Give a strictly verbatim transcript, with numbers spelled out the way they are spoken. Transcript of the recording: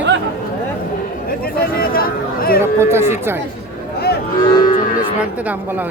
জোড়া পঁচাশি চাই, চল্লিশ ভাঙতে দাম বলা।